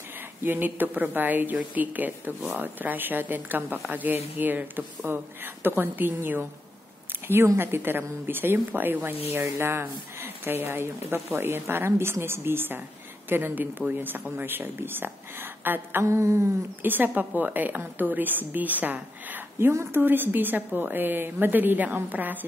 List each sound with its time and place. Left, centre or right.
0.4 s a woman's voice: right
7.5 s a woman's voice: right
16.8 s a woman's voice: right